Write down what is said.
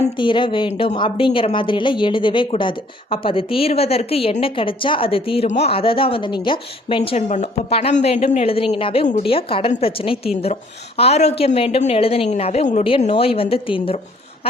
தீர வேண்டும் அப்படிங்கிற மாதிரியெல்லாம் எழுதவே கூடாது. அப்போ அது தீர்வதற்கு என்ன கிடைச்சா அது தீருமோ அதை தான் வந்து நீங்கள் மென்ஷன் பண்ணணும். இப்போ பணம் வேண்டும்னு எழுதுனீங்கன்னாவே உங்களுடைய கடன் பிரச்சனை தீந்துரும். ஆரோக்கியம் வேண்டும்னு எழுதுனீங்கன்னாவே உங்களுடைய நோய் வந்து தீந்துரும்.